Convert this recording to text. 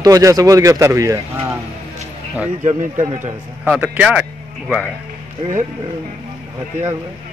तो जैसे वो गिरफ्तार हुई है। हाँ, ये जमीन का मैटर है सर। हाँ, तो क्या हुआ है? ये हत्या हुआ।